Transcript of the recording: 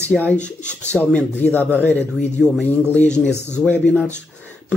Especialmente devido à barreira do idioma inglês nesses webinars.